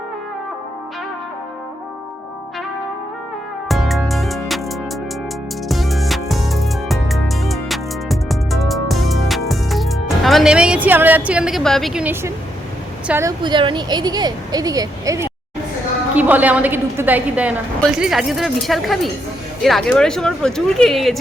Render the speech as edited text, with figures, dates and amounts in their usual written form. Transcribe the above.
আমরা নেমে গেছি, আমরা যাচ্ছি এখান থেকে বারবিকিউ নেশন। চলো পূজারানি, এইদিকে এইদিকে এইদিকে। কি বলে আমাদেরকে ঢুকতে দেয় কি দেয় না? বলছিলিস আজকে তোরা বিশাল খাবি, এর আগের বারের সময় প্রচুর খেয়ে গেছি।